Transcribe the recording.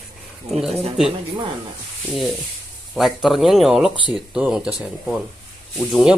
Nggak ngerti. Gimana? Iya. Lektornya nyolok situ ngecas handphone. Ujungnya.